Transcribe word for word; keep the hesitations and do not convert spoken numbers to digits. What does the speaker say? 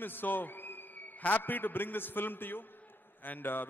Is so happy to bring this film to you and.